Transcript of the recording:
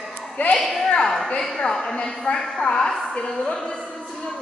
Good girl, good girl. And then front cross, get a little distance in the